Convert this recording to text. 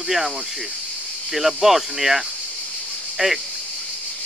Ricordiamoci che la Bosnia è